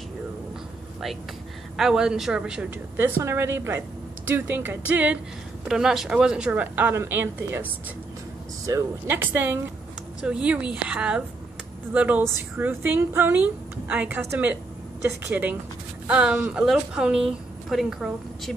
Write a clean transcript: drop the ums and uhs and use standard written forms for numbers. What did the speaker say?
You like, I wasn't sure if I showed you this one already, but I do think I did, but I'm not sure. I wasn't sure about Autumn Anthiest. So next thing, so here we have the little screw thing pony. I custom made, just kidding. A little pony pudding curl.